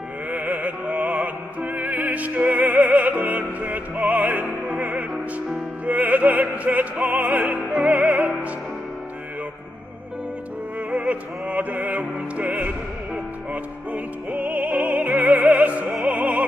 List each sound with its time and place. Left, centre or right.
0.3 s music: right
4.1 s opera: right
4.7 s music: right
5.9 s opera: right
7.9 s music: right
10.9 s music: right